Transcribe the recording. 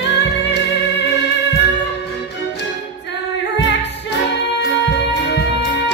Direction.